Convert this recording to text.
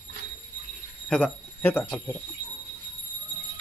Hetah, hetah kal phei rawh.